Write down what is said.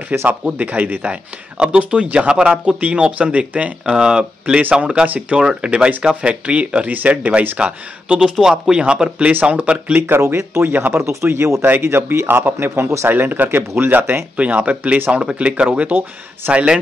Interface आपको दिखाई देता है। अब दोस्तों यहाँ पर आपको तीन ऑप्शन देखते हैं, प्ले साउंड का, सिक्योर डिवाइस का, factory reset device का। तो दोस्तों आपको यहाँ पर प्ले साउंड पर क्लिक करोगे तो यहाँ पर दोस्तों ये होता है कि जब भी आप अपने फोन को साइलेंट करके भूल जाते हैं तो यहाँ पर प्ले साउंड पर क्लिक करोगे तो साइलेंट।